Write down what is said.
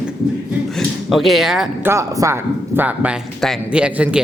โอเคฮะ ก็ฝากไปแต่งที่ Action Gear.